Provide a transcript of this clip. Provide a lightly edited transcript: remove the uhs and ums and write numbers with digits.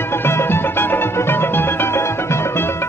(no speech)